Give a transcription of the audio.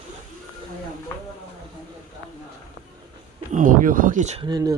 목욕하기 전에는.